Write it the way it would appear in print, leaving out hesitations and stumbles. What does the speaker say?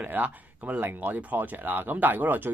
嚟啦。咁啊，另外啲 project 啦。咁但係如果你話最